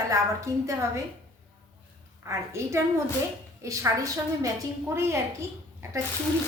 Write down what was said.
তাহলে আবার কিনতে হবে। আর এইটার মধ্যে এই শাড়ির সঙ্গে ম্যাচিং করেই আর কি একটা চুড়ি।